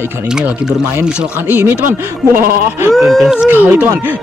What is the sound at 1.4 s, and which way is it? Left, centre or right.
Music, right.